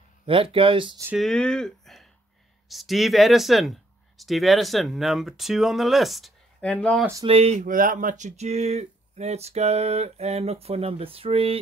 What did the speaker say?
That goes to Steve Eddison. Steve Eddison, number 2 on the list. And lastly, without much ado, let's go and look for number 3.